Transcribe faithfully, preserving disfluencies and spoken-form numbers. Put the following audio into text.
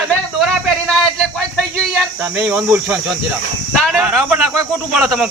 તમે દોરા પહેરીને આયા એટલે કોઈ થઈ ગયું યાર. તમે ઈવન બોલશો ને, શાંતિ રાખો. તાણે. મારા ઉપર નાખવા ખોટું પડે તમે.